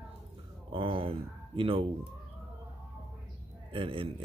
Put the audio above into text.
You know, and